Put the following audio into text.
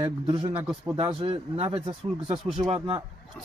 Drużyna gospodarzy nawet zasłużyła na